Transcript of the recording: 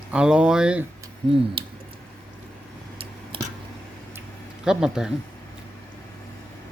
อร่อย กับมะแตง